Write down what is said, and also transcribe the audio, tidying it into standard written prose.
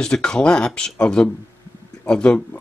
Is the collapse of the